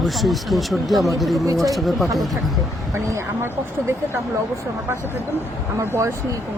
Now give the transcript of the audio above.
অবশ্যই স্ক্রিনশট দিয়ে আমাদের ইমো হোয়াটসঅ্যাপে পাঠিয়ে দেবেন। মানে আমার কষ্ট দেখে তাহলে অবশ্যই আমার পাশে থাকবেন। আমার বয়স নিয়ে কোনো।